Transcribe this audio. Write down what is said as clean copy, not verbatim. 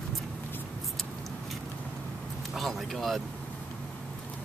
Oh my god.